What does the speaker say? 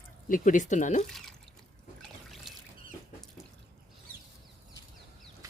Liquid ఇస్తున్నాను.